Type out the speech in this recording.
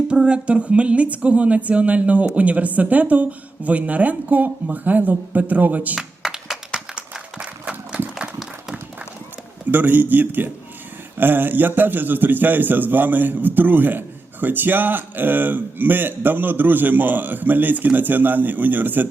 Проректор Хмельницького національного університету Войнаренко Михайло Петрович. Дорогі дітки, я теж зустрічаюся з вами вдруге. Хоча ми давно дружимо, Хмельницький національний університет.